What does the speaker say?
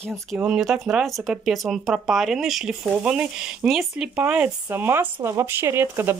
Офигенский, он мне так нравится, капец. Он пропаренный, шлифованный, не слипается. Масло вообще редко добавляю.